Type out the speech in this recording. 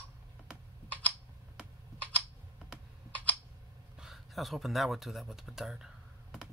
I was hoping that would do that with the dart.